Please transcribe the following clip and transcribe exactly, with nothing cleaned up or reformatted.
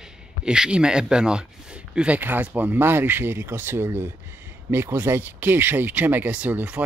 És íme ebben a üvegházban már is érik a szőlő, méghozzá egy kései csemegeszőlő.